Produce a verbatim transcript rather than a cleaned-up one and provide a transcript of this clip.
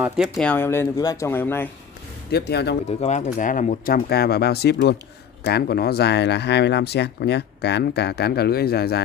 À, tiếp theo em lên cho quý bác trong ngày hôm nay. Tiếp theo trong tới các bác cái giá là một trăm k và bao ship luôn. Cán của nó dài là hai mươi lăm xăng ti mét nhá. Cán cả cán cả lưỡi dài dài.